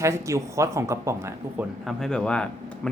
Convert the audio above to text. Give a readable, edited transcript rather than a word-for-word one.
ช้ skill คอร์สของกระป๋องอะทุกคนทำให้แบบว่ามัน